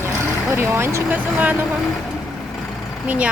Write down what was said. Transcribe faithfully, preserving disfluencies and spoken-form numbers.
Оріончика зеленого. Міні.